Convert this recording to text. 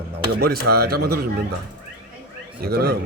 이거 머리 살짝만 들어주면 된다. 이거는.